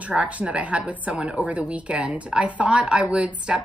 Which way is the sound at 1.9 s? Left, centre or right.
Right.